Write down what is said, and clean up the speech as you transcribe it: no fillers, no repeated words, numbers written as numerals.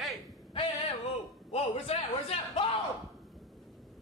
Hey, hey, hey, whoa, whoa, where's that? Where's that? Oh!